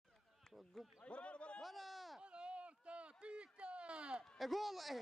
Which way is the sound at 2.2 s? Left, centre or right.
Right.